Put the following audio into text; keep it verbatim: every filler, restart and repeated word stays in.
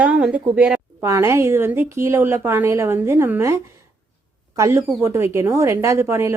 வந்து குபேர பானை. இது வந்து கீழே உள்ள பானையில் வந்து நம்ம கல்லுப்பு போட்டு வைக்கணும். ரெண்டாவது பானையில்.